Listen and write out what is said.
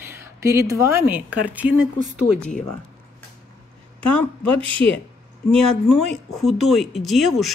Перед вами картины Кустодиева. Там вообще ни одной худой девушки.